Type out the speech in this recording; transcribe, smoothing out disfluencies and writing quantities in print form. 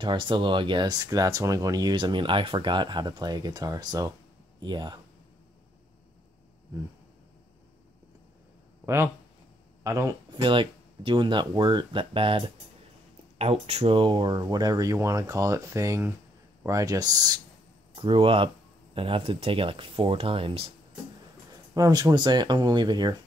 Guitar solo, I guess. That's what I'm going to use. I mean, I forgot how to play a guitar, so yeah. Well, I don't feel like doing that word, that bad outro or whatever you want to call it thing where I just screw up and have to take it like 4 times. But I'm just going to say I'm going to leave it here.